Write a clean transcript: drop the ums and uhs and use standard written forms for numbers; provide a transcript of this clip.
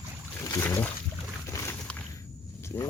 กินเนาะ กิน